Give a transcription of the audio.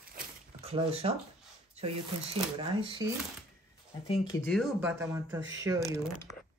A close-up, so you can see what I see. I think you do, but I want to show you.